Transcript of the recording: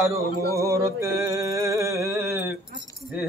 ମୂର୍ତ୍ତି।